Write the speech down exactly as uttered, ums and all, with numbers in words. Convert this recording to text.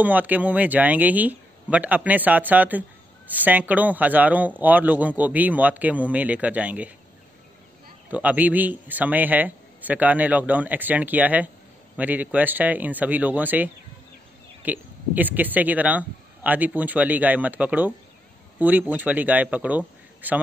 मौत के मुंह में जाएंगे ही, बट अपने साथ साथ सैकड़ों हज़ारों और लोगों को भी मौत के मुंह में लेकर जाएंगे। तो अभी भी समय है, सरकार ने लॉकडाउन एक्सटेंड किया है। मेरी रिक्वेस्ट है इन सभी लोगों से कि इस किस्से की तरह आधी पूंछ वाली गाय मत पकड़ो, पूरी पूंछ वाली गाय पकड़ो। समय।